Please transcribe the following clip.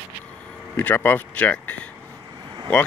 We drop off Jack. Walk.